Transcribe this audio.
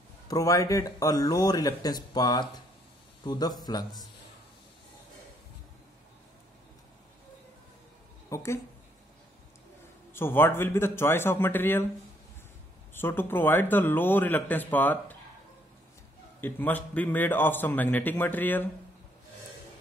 Provided a low reluctance path to the flux. Okay. So what will be the choice of material? So to provide the low reluctance path, it must be made of some magnetic material.